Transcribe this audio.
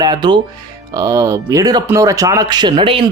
ಆದ್ರು. ಯಡಿಯೂರಪ್ಪನವರ ಚಾಣಾಕ್ಷ ನಡೆಯಿಂದ.